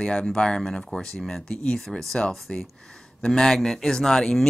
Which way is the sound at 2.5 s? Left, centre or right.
Centre.